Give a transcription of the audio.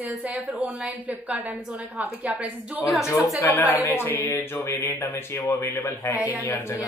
Sales है या फिर ऑनलाइन फ्लिपकार्ट अमेज़न है, कहाँ पे क्या प्राइसेस, जो भी हमें सबसे कलर हमें चाहिए, जो वेरिएंट हमें चाहिए वो अवेलेबल है कि नहीं हर जगह।